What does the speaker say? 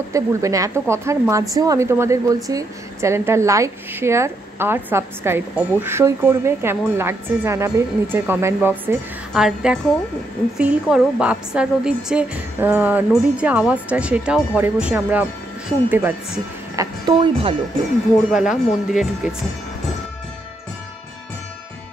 করতে ভুলবে না। এত কথার মাঝেও আমি তোমাদের বলছি, চ্যানেলটা লাইক, শেয়ার আর সাবস্ক্রাইব অবশ্যই করবে। কেমন লাগছে জানাবে নিচে কমেন্ট বক্সে। আর দেখো, ফিল করো বাপসা নদীর যে আওয়াজটা, সেটাও ঘরে বসে আমরা শুনতে পাচ্ছি, এতই ভালো। ভোরবেলা মন্দিরে ঢুকেছি।